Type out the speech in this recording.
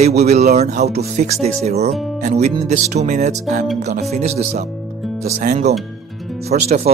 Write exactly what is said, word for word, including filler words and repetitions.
We will learn how to fix this error, and within this two minutes I'm gonna finish this up. Just hang on. First of all,